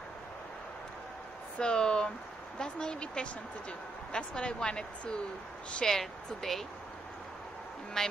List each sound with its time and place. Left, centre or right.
1.6 s a woman's voice: centre
5.9 s speech: centre
8.0 s speech: centre